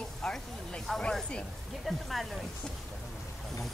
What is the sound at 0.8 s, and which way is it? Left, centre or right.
Speech, centre.